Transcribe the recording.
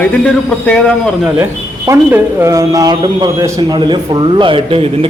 ഇതിന്റെ ഒരു പ്രത്യേകത എന്ന് പറഞ്ഞാൽ പണ്ട് നാടൻ പ്രദേശങ്ങളിൽ ഫുള്ളായിട്ട് ഇതിന്റെ